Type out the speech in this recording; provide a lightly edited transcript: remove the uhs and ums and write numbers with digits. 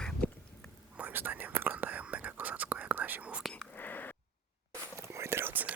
Moim zdaniem wyglądają mega kozacko jak na zimówki. Moi drodzy,